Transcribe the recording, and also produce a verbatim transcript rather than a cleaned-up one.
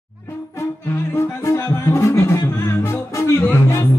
Cartas ya van que te mando y de.